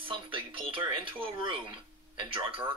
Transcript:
Something pulled her into a room and drug her.